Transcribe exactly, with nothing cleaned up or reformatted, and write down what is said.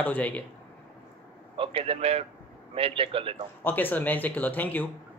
हो जाएंगे। Okay then मैं मेल चेक कर लेता हूँ। Okay sir, mail check कर लो। Thank you.